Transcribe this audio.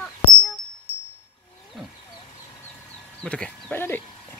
Betul ke? Cepat adik.